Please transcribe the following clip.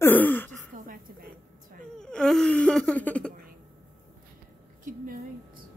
Just go back to bed. It's fine. See you in the morning. Good night.